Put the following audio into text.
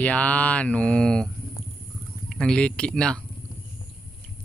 Yan, oh. Nangliki na.